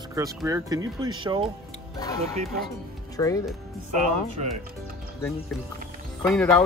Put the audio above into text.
Chris Greer, can you please show the people? Tray that you pull out. Tray. Then you can clean it out.